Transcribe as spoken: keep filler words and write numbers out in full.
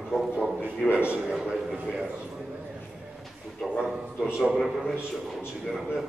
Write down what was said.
Confronti diversi dalla N F A. Tutto quanto sopra premesso, considerato.